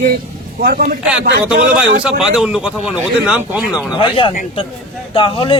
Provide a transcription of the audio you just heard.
একটা কথা বলো ভাই, ওইসব বাদে অন্য কথা বলো, ওদের নাম কম নাও না ভাই। ভাইজান, তাহলে।